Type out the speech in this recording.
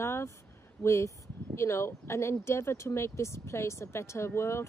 Love, with, you know, an endeavor to make this place a better world.